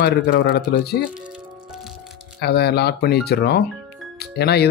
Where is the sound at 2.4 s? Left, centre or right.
Left.